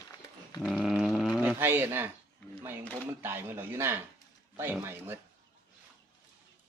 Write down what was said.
อืม ไม้ไผ่อะนะไม้ของผมมันตายหมดแล้วอยู่หน้าไฟไหม้หมด